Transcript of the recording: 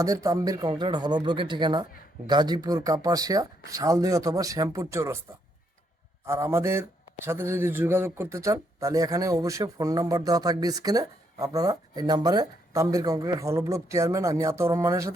আমাদের তানভীর কংক্রিট হলো ব্লকের ঠিকানা গাজীপুর কাপাসিয়া শালদই অথবা শ্যামপুর চৌরাস্তা। আর আমাদের সাথে যদি যোগাযোগ করতে চান তাহলে এখানে অবশ্যই ফোন নাম্বার দেওয়া থাকবে স্ক্রিনে, আপনারা এই নাম্বারে তানভীর কংক্রিট হলো ব্লক চেয়ারম্যান আমি আতাউর রহমানের সাথে।